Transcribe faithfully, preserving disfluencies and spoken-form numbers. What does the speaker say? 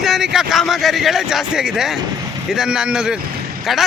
ವೈಜ್ಞಾನಿಕ ಕಾಮಗಾರಿಗಳೇ ಜಾಸ್ತಿ ಆಗಿದೆ. ಇದನ್ನು ನಾನು ಕಡ.